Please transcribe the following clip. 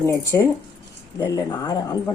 பண்ணியாச்சு. இல்லை, நான் ஆன்.